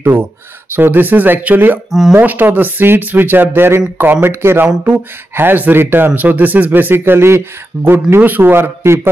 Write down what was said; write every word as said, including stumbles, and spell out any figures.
Two. So this is actually most of the seats which are there in COMEDK round two has returned. So this is basically good news who are people.